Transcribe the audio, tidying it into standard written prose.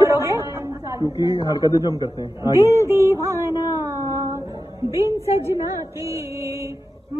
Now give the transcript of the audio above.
क्योंकि हरकतें जो हम करते हैं। दिल दीवाना बिन सजना के।